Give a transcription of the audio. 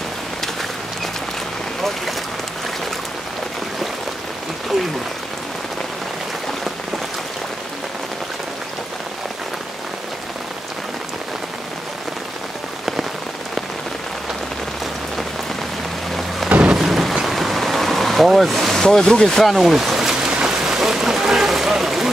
I tu imaš. Ovo je s ove druge strane ulice.